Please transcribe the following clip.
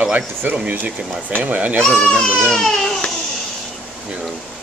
I like the fiddle music in my family. I never remember them, you know.